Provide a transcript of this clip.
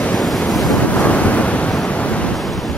(no speech)